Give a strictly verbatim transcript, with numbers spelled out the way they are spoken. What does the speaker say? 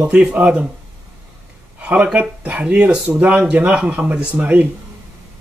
اللطيف آدم. حركة تحرير السودان جناح محمد إسماعيل.